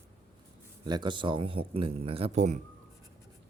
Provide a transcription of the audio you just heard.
และก็ 261 นะครับผม